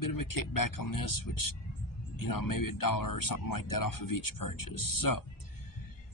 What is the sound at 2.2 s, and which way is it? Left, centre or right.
Speech, left.